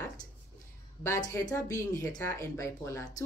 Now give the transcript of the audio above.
But Heta being Heta and bipolar 2.